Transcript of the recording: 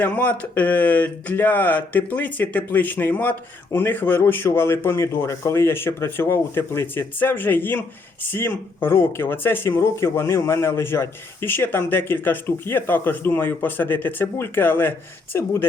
Мат для теплиці, тепличний мат, у них вирощували помідори, коли я ще працював у теплиці. Це вже їм 7 років. Оце 7 років вони у мене лежать. І ще там декілька штук є, також думаю посадити цибульки, але це буде.